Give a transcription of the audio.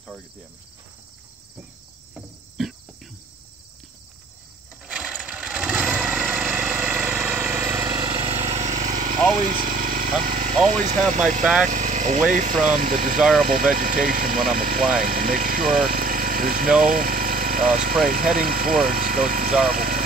Target damage. Always have my back away from the desirable vegetation when I'm applying to make sure there's no spray heading towards those desirable plants.